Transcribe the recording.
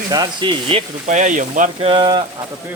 401 रुपया M mark. आता तुम्ही.